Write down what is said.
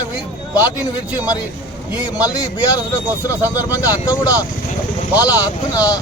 పార్టీని విడిచి మరి ఈ మళ్ళీ బీఆర్ఎస్లోకి వస్తున్న సందర్భంగా అక్క కూడా వాళ్ళ హక్కును.